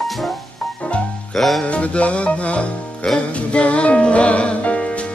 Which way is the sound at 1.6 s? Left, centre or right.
Left.